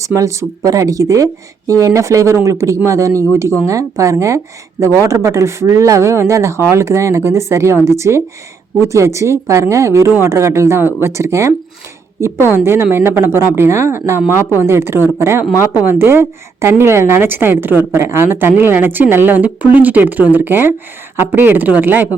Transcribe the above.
Smell சூப்பராக அடிக்குது. நீங்கள் என்ன ஃப்ளேவர் உங்களுக்கு பிடிக்குமோ அதை நீங்கள் ஊற்றிக்கோங்க. பாருங்கள், இந்த வாட்டர் பாட்டில் ஃபுல்லாகவே வந்து அந்த ஹாலுக்கு தான் எனக்கு வந்து சரியாக வந்துச்சு. ஊற்றியாச்சு. பாருங்கள், வெறும் வாட்டர் பாட்டில் தான் வச்சுருக்கேன். இப்போ வந்து நம்ம என்ன பண்ண போகிறோம் அப்படின்னா, நான் மாப்பை வந்து எடுத்துகிட்டு வர போகிறேன். மாப்பை வந்து தண்ணியில் நனைச்சி தான் எடுத்துகிட்டு வர போகிறேன். ஆனால் தண்ணியில் நனைச்சி நல்லா வந்து புழிஞ்சிட்டு எடுத்துகிட்டு வந்திருக்கேன். அப்படியே எடுத்துகிட்டு வரல. இப்போ.